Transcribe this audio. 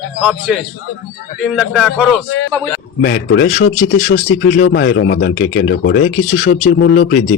সব শেষ, 3 লাখ টাকা খরচ। মেহেরপুরে সবজিতে স্বস্তি ফিরলেও মায়ের রমাদানকে কেন্দ্র করে কিছু সবজির মূল্য বৃদ্ধি।